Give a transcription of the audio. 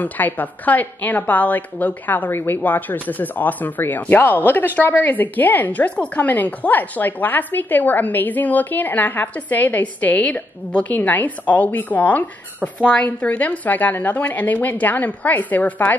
Type of cut, anabolic, low calorie Weight Watchers. This is awesome for you. Y'all, look at the strawberries again. Driscoll's coming in clutch. Like last week, they were amazing looking, and I have to say they stayed looking nice all week long. We're flying through them, so I got another one, and they went down in price. They were 5.